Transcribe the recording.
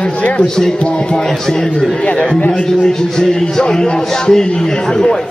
The state qualifying standard. Congratulations, ladies, on an outstanding effort.